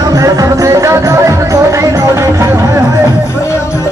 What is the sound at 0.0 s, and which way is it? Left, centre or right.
Music, right.